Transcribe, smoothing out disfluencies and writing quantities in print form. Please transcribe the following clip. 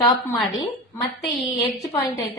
Stop ಮಾಡಿ ಮತ್ತೆ ಈ ಎಡ್ಜ್ ಪಾಯಿಂಟ್ ಐತೆ.